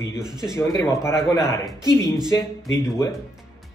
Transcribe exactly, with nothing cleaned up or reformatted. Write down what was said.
Video successivo andremo a paragonare chi vince dei due.